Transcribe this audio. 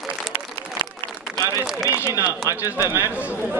Care sprijină acest demers.